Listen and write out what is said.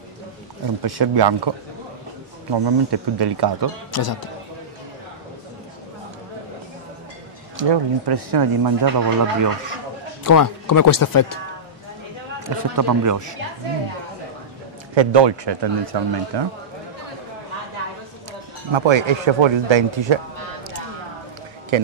È un pesce bianco, normalmente più delicato. Esatto. Io ho l'impressione di mangiarlo con la brioche. Com'è? Com'è questo effetto? Effetto pan brioche. Che è dolce tendenzialmente, eh? Ma poi esce fuori il dentice, che